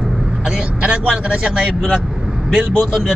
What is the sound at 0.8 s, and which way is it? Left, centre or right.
Speech, right.